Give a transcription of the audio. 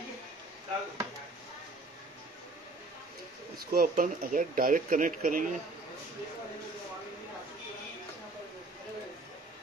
इसको अपन अगर direct connect करेंगे।